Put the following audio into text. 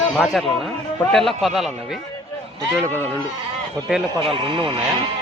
మాచర్లనా? పొట్టేళ్ళ కొదాలు ఉన్నవి? పొట్టేళ్ళు కొదాలు రెండు. పొట్టేళ్ళు కొదాలు రెండు ఉన్నాయా?